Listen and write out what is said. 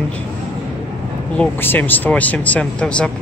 Лук 78 центов за